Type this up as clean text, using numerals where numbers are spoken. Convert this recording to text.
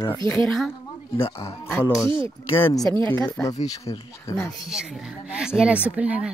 في غيرها؟ لا خلاص. أكيد. كان سميرة كفى. ما فيش غير. ما فيش غيرها. يلا سوب لنا.